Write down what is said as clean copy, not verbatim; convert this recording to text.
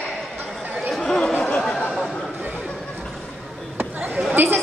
This is